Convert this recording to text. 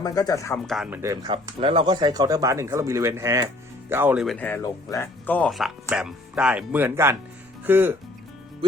มันก็จะทำการเหมือนเดิมครับ แล้วเราก็ใช้ counter blast หนึ่งถ้าเรามีเรเวนแฮร์ก็เอาเรเวนแฮร์ลง และก็สแปมได้เหมือนกัน คือ